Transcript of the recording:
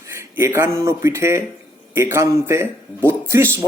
51 পীঠে একান্তে 32।